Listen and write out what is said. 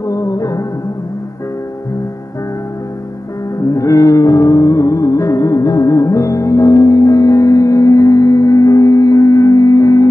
To me.